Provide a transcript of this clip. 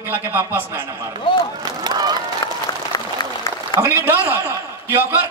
के वापस ना आना पारे। ओखनी के डर है कि ओकर।